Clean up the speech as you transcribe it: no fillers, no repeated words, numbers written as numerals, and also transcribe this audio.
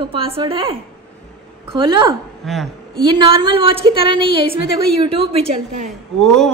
तो पासवर्ड है, खोलो। हाँ। ये नॉर्मल वॉच की तरह नहीं है, इसमें देखो यूट्यूब भी चलता है। ओ।